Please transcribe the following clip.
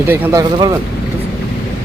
এটা এখান দাঁড়াতে পারবেন?